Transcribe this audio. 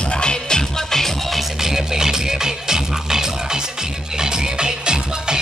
Estamos activos, dice Pepe, Pepe, dice Pepe, Pepe.